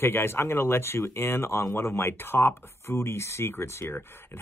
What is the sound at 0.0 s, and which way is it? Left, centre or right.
Speech, left.